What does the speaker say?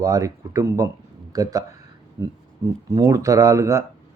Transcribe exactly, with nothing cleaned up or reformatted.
వారి కుటుంబం గత మూడు తరాలుగా.